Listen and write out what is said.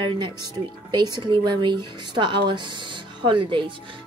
Next week, basically when we start our holidays.